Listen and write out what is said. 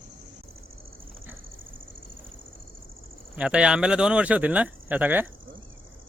आता या आंब्याला 2 वर्ष होतील ना या सगळ्या?